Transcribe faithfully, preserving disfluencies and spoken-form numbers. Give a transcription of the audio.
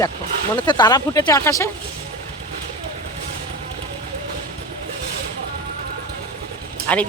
দেখো, মনে হচ্ছে তারা ফুটেছে আকাশে। আর এই।